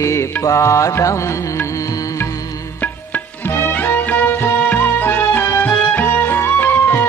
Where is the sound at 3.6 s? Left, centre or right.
Left.